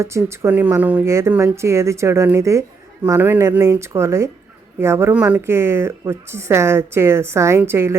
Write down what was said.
ఆలోచించుకొని మనం ఏది మంచి ఏది చెడు అనేది మనమే నిర్ణయించుకోవాలి. ఎవరు మనకి వచ్చి సాయం చేయలేరు.